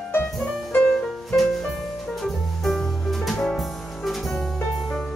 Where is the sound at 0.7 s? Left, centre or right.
Left.